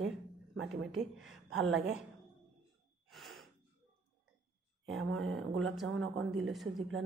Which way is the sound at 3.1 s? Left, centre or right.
Centre.